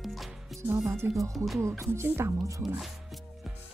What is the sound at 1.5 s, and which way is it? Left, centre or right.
Music, right.